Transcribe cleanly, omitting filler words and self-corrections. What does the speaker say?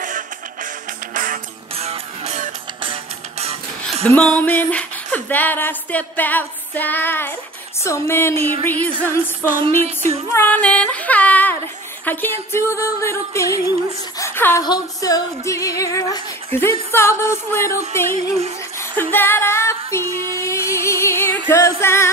The moment that I step outside, so many reasons for me to run and hide. I can't do the little things I hold so dear, 'cause it's all those little things that I fear. 'Cause I'm